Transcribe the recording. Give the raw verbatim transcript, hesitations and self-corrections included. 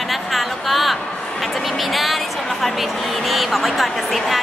นะคะ แล้วก็อาจจะมีปีหน้าได้ชมละครเวทีนี่บอกไว้ก่อนกระซิบนะคะ